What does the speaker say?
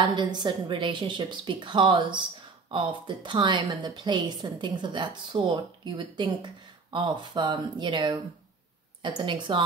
Certain relationships because of the time and the place and things of that sort. You would think of, as an example.